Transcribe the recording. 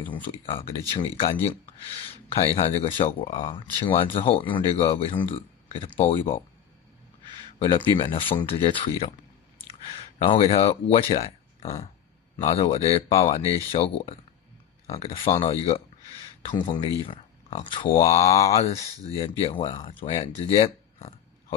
一桶水啊，给它清理干净，看一看这个效果啊。清完之后，用这个卫生纸给它包一包，为了避免它风直接吹着，然后给它窝起来啊。拿着我这扒完的小果子啊，给它放到一个通风的地方啊，歘的时间变换啊，转眼之间啊。好。